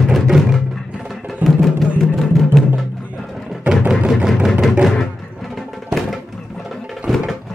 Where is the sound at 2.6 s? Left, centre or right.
Centre.